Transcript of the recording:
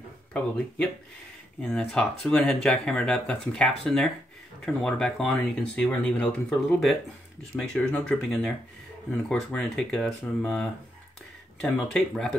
Probably, yep. And that's hot. So we went ahead and jackhammered it up, got some caps in there. Turn the water back on, and you can see we're gonna leave it open for a little bit. Just make sure there's no dripping in there. And then of course we're gonna take some 10 mil tape, wrap it.